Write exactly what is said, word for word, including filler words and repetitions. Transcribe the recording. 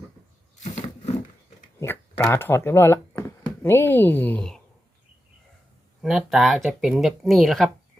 นี่ปลาทอดเรียบร้อยละ นี่ หน้าตาจะเป็นแบบนี้แล้วครับ